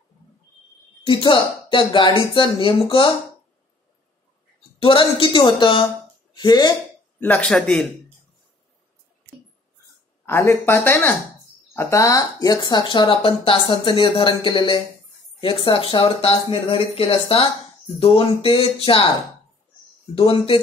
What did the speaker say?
तिथं त्या गाडीचं नेमकं त्वरण किती होतं हे लक्षात येईल. आलेख पाहताय ना, आता एक्स अक्षावर आपण तासांचं निर्धारण केलेलं आहे. एक्स अक्षावर तास निर्धारित केले असता 2 ते 4, 2 ते